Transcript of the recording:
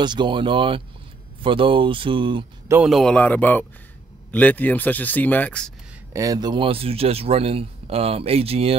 What's going on for those who don't know a lot about lithium, such as SeMaxx, and the ones who just running AGM.